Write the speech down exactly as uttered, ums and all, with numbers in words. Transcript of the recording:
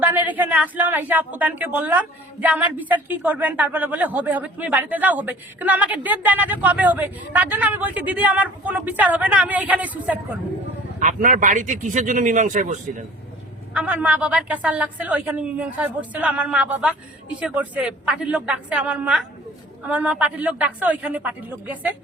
প্রধানের এখানে আসলাম, আইসা প্রধানকে বললাম যে আমার বিচার কি করবেন, তারপরে বলে হবে হবে, তুমি বাড়িতে যাও হবে, কিন্তু আমাকে ডেট দেয় না যে কবে হবে। তার জন্য আমি বলছি দিদি আমার কোনো বিচার হবে না, আমি এখানে সুসাইড করবো। আপনার বাড়িতে কিসের জন্য মীমাংসায় বসছিলেন? আমার মা বাবার ক্যাসার লাগছিল, ওইখানে মীমাংসায় বসছিল। আমার মা বাবা ইসে করছে, পার্টির লোক ডাকছে, আমার মা আমার মা পার্টির লোক ডাকছে, ওইখানে পার্টির লোক গেছে।